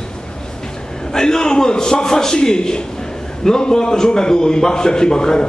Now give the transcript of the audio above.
Aí, não, mano, só faz o seguinte, não bota jogador embaixo de arquibancada.